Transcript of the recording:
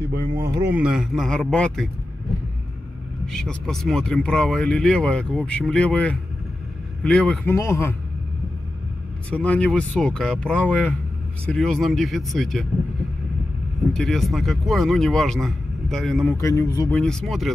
Спасибо ему огромное, на горбатый. Сейчас посмотрим, правая или левая. В общем, левых много. Цена невысокая, а правые в серьезном дефиците. Интересно, какое, ну, неважно. Дареному коню в зубы не смотрят.